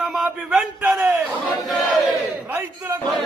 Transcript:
రుణమాఫీ వెంటనే రైతులకు.